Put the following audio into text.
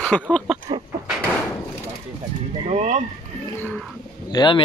Ayan,